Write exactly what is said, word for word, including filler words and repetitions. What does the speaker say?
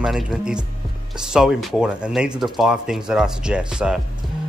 Management is so important, and these are the five things that I suggest. So.